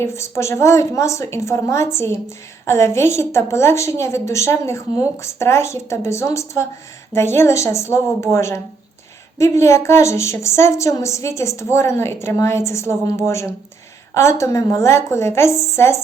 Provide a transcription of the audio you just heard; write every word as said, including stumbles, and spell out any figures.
Споживають масу інформації, але вихід та полегшення від душевних мук, страхів та безумства дає лише Слово Боже. Біблія каже, що все в цьому світі створено і тримається Словом Божим. Атоми, молекули, весь всесвіт.